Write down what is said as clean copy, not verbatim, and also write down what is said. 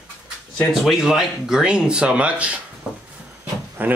Since we like green so much, I know.